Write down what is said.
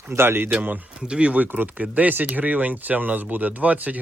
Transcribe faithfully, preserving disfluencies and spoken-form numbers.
Далі йдемо. Дві викрутки десять гривень, ця в нас буде двадцять.